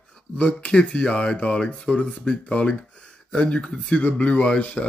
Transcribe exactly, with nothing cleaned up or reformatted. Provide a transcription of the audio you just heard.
The kitty eye, darling, so to speak, darling. And you can see the blue eyeshadow.